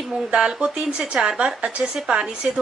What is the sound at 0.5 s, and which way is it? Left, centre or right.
A woman's voice, right.